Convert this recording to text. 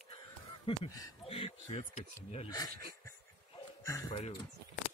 Шведская семья лягушек. Ошпаривается.